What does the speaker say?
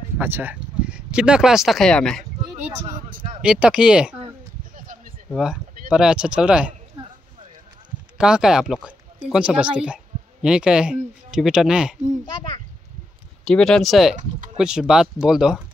अच्छा, कितना क्लास तक है यहाँ में? 8। 8 तक ही है? हाँ। वाह, पढ़ाई अच्छा चल रहा है। हाँ। कहाँ का है आप लोग? कौन सा बस्ती का है? यहीं का है? टिबेटन है? टिबेटन से कुछ बात बोल दो।